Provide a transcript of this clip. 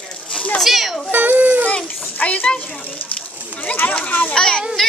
2. Thanks. Are you guys ready? I don't have it. Okay.